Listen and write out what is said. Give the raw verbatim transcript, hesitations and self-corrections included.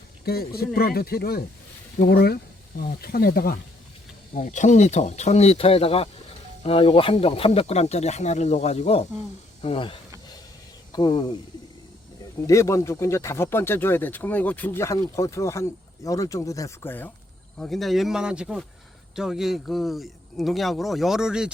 그 시프로드 티를 요거를 어, 천에다가 어, 천 리터, 천 리터에다가 어, 요거 한 병 삼백 그램짜리 하나를 넣어가지고 어, 그 네 번 주고 이제 다섯 번째 줘야 돼. 지금 이거 준지 한 벌써 한 열흘 정도 됐을 거예요. 어, 근데 웬만한 지금 저기 그 농약으로 열흘이.